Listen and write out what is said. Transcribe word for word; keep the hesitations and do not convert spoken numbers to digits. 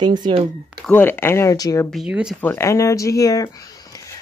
Thanks for your good energy, your beautiful energy here.